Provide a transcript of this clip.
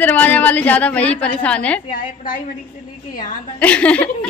दरवाजा वाले ज्यादा वही परेशान है। प्राइमरी से लेके यहाँ तक।